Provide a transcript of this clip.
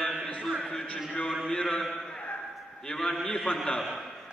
Присутствует чемпион мира Иван Нифонтов.